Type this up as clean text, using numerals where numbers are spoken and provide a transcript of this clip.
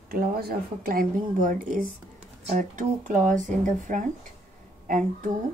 Claws of a climbing bird is two claws in the front and two